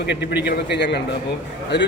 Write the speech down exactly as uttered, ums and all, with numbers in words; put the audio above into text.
കെട്ടിപ്പിടിക്കണമെന്നൊക്കെ ഞാൻ കണ്ടു. അപ്പോൾ അതിലൊരു.